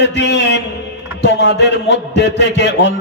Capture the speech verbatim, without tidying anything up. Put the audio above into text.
দিন তোমাদের মধ্যে থেকে।